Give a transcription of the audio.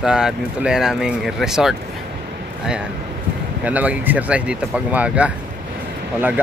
Sa tinutuloyan naming resort. Ayan. Ganda mag-exercise dito pag umaga. Wala.